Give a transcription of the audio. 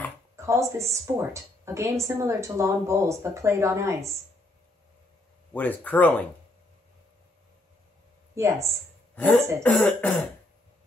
Calls this sport, a game similar to lawn bowls but played on ice. What is curling? Yes, that's it.